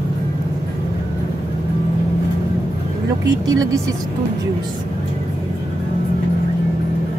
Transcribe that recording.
Hello Kitty lagi si Studios.